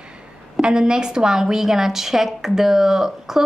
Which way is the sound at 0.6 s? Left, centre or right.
Centre.